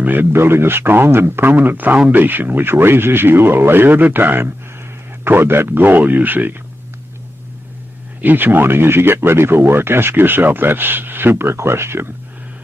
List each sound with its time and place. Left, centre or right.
0.0 s speech: right
8.2 s speech: right